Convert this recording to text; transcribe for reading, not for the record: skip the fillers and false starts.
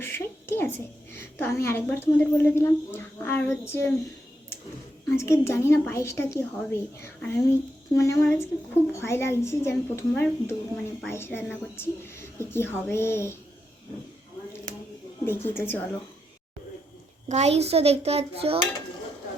অবশ্যই, ঠিক আছে? তো আমি আরেকবার তোমাদের বলে দিলাম। আর হচ্ছে আজকে জানি না পায়েসটা কি হবে, আর আমি মানে আমার আজকে খুব ভয় লাগছে যে আমি প্রথমবার মানে পায়েস রান্না করছি, যে কী হবে দেখি। তো চলো গাইস, তো দেখতে পাচ্ছ।